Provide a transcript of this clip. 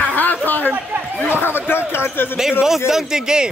At halftime, we gonna have a dunk contest. They both dunked in game.